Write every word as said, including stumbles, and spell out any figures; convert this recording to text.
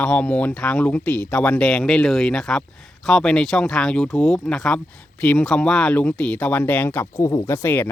ฮอร์โมนทางลุงตี๋ตะวันแดงได้เลยนะครับ เข้าไปในช่องทาง YouTube นะครับ พิมพ์คำว่าลุงตี๋ตะวันแดงกับคู่หูเกษตร